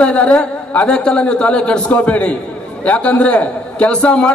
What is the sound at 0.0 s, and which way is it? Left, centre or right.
A man's voice, centre.